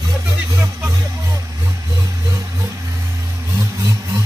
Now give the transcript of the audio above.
Então diz mesmo para a minha.